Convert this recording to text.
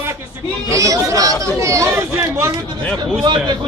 Друзі, можете не скандувати.